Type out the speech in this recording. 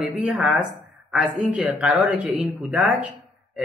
هست از اینکه قراره که این کودک.